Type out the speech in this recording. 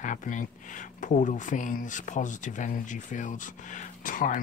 Happening, portal fiends, positive energy fields, time.